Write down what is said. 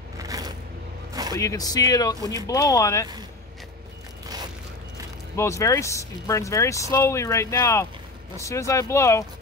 But you can see it when you blow on it. It burns very slowly right now. As soon as I blow,